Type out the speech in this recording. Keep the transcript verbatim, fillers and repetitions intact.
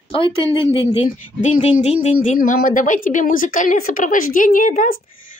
Ой, дин-дин-дин-дин, дин-дин-дин-дин-дин. Мама, давай тебе музыкальное сопровождение даст.